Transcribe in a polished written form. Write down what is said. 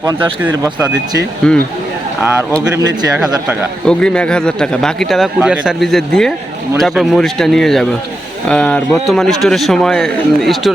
50 কেজির বস্তা দিচ্ছি। আর অগ্রিম নিচ্ছি 1000 টাকা। অগ্রিম 1000 টাকা, বাকি টাকা কুরিয়ার সার্ভিসে দিয়ে তারপর মরিচটা নিয়ে যাবে। আর বর্তমান স্টোরের সময় স্টোর।